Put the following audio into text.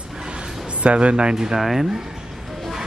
$7.99.